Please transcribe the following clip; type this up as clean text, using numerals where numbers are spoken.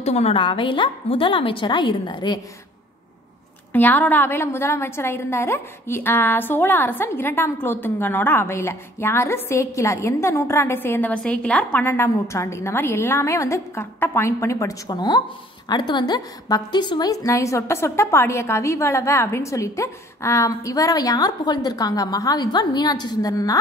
குலோத்துங்கனோட அவையில் முதலமைச்சராக இருந்தார். யாரோட அவையில் முதலமைச்சராக இருந்தார்? சோழ அரசன் இரண்டாம் குலோத்துங்கனோட அவையில். யாரு? சேக்கிழார். எந்த நூற்றாண்டை சேர்ந்தவர் சேக்கிழார்? 12ஆம் நூற்றாண்டு. இந்த மாதிரி எல்லாமே வந்து கரெக்டாக பாயிண்ட் பண்ணி படிச்சுக்கணும். அடுத்து வந்து பக்தி சுமை நை சொட்ட சொட்ட பாடிய கவிவளவ அப்படின்னு சொல்லிட்டு இவரை யார் புகழ்ந்திருக்காங்க? மகாவித்வான் மீனாட்சி சுந்தரனார்.